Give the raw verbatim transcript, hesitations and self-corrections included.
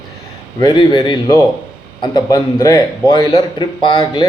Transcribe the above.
Very very low ಅಂತ ಬಂದರೆ boiler trip ಆಗಲೇ.